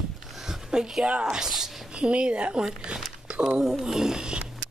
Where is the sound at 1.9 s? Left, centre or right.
Centre.